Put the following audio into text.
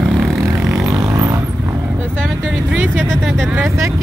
The 733, 733X.